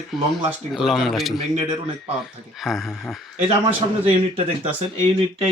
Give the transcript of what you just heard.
Long lasting. Long lasting। ম্যাগনেটের অনেক পাওয়ার থাকে। হ্যাঁ হ্যাঁ হ্যাঁ এই যে আমার সামনে যে ইউনিটটা দেখতেছেন, এই ইউনিটটা।